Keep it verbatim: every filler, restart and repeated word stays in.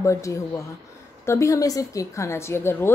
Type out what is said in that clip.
Birthday हुआ, तभी हमें सिर्फ केक खाना चाहिए। अगर रोज़।